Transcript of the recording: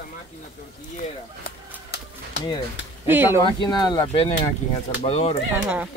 La máquina tortillera. Mire, esta máquina la venden aquí en El Salvador. Ajá.